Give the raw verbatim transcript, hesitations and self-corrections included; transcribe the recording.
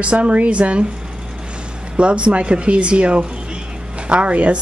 For some reason, loves my Capezio Arias.